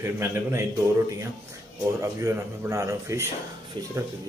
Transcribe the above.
फिर मैंने बनाई दो रोटियां और अब जो है ना मैं बना रहा हूँ फ़िश। फ़िश रख दी।